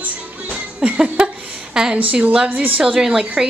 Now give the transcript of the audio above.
And she loves these children like crazy.